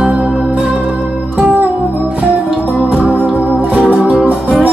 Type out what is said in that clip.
(no speech)